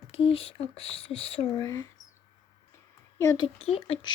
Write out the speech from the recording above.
Якісь аксесуари. І отакі.